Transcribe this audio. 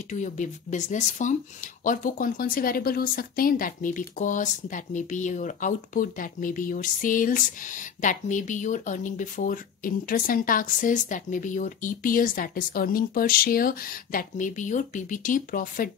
To your business firm. और वो कौन कौन से variable हो सकते हैं? That may be cost, that may be your output, that may be your sales, that may be your earning before interest and taxes, that may be your EPS, that is earning per share, that may be your PBT, profit.